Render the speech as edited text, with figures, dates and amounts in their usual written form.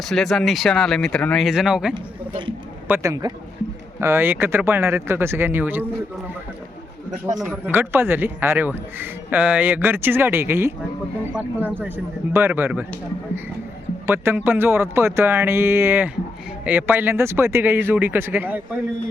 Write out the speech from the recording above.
असल्याचा निशाण आला मित्रांनो. ह्याचं नाव काय? पतंग का? एकत्र पळणार आहेत का कसं काय नियोजन? गटपास झाली. अरे वा. घरचीच गाडी आहे का ही? बर बर बर. पतंग पण जोरात पळतो आणि पहिल्यांदाच पळते का ही जोडी, कसं काय?